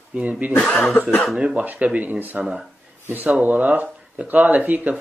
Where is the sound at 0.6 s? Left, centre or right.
Left.